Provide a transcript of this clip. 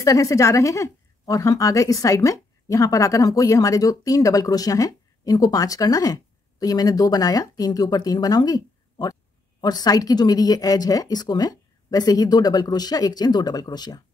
इस तरह से जा रहे हैं और हम आ गए इस साइड में। यहाँ पर आकर हमको ये हमारे जो 3 डबल क्रोशिया हैं इनको 5 करना है। तो ये मैंने 2 बनाया, 3 के ऊपर 3 बनाऊंगी और साइड की जो मेरी ये एज है इसको मैं वैसे ही 2 double crochet, 1 chain, 2 double crochet.